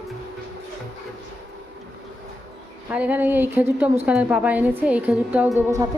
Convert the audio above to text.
আর এখানে এই খেজুরটা মুস্কানের পাপা এনেছে, এই খেজুরটাও দেবো সাথে।